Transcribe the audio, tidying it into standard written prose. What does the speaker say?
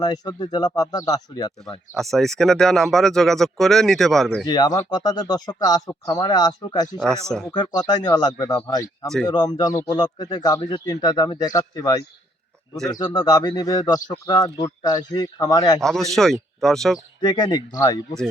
ঈশ্বরদী জেলা, পাবনা, দাশুড়িয়াতে ভাই। আচ্ছা, স্ক্রিনে দেওয়া নাম্বারে যোগাযোগ করে নিতে পারবে। জি, আমার কথা যে দর্শকরা আসুক, খামারে আসুক, আসি আমার মুখের কথাই নেওয়া লাগবে না ভাই। সামনে রমজান উপলক্ষে যে গাভী যে তিনটা যে আমি দেখাচ্ছি ভাই, দুধের জন্য গাভী নিবে দর্শকরা, দুধটা এসে খামারে আসি অবশ্যই দর্শক দেখে নিক ভাই।